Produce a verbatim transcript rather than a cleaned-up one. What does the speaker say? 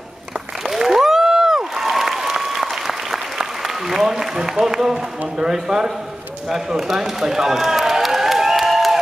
Simon Del Pozo, Monterey Park, Bachelor of Science, Psychology.